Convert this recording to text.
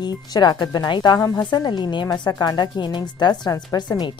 की शराकत बनाई। ताहम हसन अली ने मसाकांडा की इनिंग्स 10 रन पर समेट।